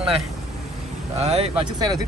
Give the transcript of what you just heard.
Này. Đấy, và chiếc xe được thiết